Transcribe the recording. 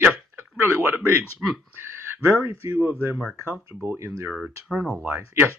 Yes, that's really what it means. Very few of them are comfortable in their eternal life. Yes.